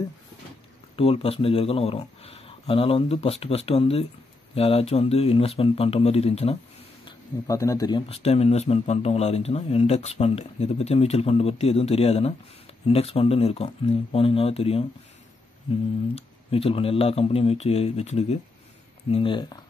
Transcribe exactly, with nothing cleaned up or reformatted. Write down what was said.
Twelve percentage வரைக்கும் வரும். அதனால் வந்து ஃபஸ்ட்டு ஃபஸ்ட்டு வந்து யாராச்சும் வந்து இன்வெஸ்ட்மெண்ட் பண்ணுற மாதிரி இருந்துச்சுன்னா நீங்கள் பார்த்தீங்கன்னா தெரியும். First time investment பண்ணுறவங்களா இருந்துச்சுன்னா இண்டெக்ஸ் ஃபண்டு, இதை பற்றி மியூச்சுவல் ஃபண்டு பற்றி எதுவும் தெரியாதுன்னா இண்டெக்ஸ் ஃபண்டுன்னு இருக்கும். நீங்கள் போனீங்கன்னாவே தெரியும். மியூச்சுவல் ஃபண்ட் எல்லா கம்பெனியும் மியூச்சுவல் வச்சுருக்கு. நீங்கள்.